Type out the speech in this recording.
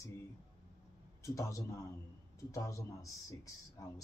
2000 and 2006, and we.